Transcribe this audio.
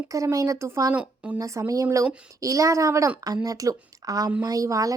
భయంకరమైన తుఫాను ఉన్న సమయంలో ఇలా రావడం అన్నట్లు ఆ అమ్మాయి వాళ్ళ.